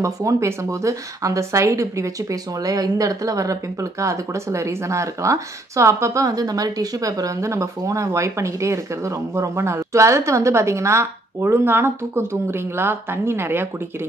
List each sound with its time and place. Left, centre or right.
0.0 s speech: right